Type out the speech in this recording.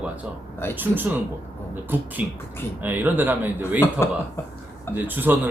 하죠. 나이트? 춤추는 곳, 이제 부킹. 부킹. 예, 이런 데 가면 이제 웨이터가 이제 주선을.